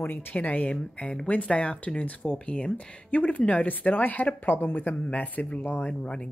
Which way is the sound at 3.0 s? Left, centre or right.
Left.